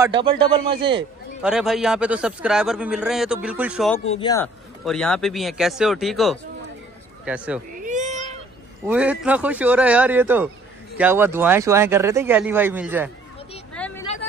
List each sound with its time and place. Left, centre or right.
0.0 s speech: centre
1.4 s a man's voice: centre
4.2 s speech: centre
4.8 s a man's voice: centre
7.7 s cat: right
8.8 s a man's voice: centre
13.7 s vehicle: centre